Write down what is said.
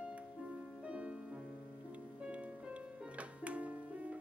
(no speech)